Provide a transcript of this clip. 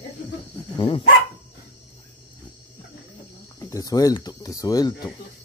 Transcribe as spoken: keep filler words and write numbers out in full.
¿Mm? Te suelto, te suelto.